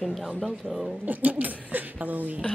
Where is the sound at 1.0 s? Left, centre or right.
Right.